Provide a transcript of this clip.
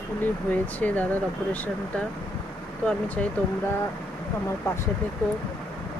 হয়েছে দাদার অপারেশনটা। তো আমি চাই তোমরা আমার পাশে থেকো।